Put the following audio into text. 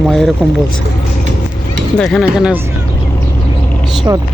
হয় এরকম বলছে। দেখেন এখানে।